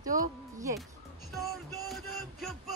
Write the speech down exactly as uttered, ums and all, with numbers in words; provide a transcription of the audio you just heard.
دو، یک.